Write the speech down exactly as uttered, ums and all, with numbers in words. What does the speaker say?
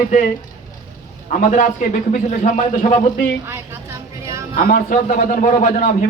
আমাদের আজকে বিক্ষোভ মিছিলের সম্মানিত সভাপতি আমার শ্রদ্ধাভাজন বড় ভাই জনাব।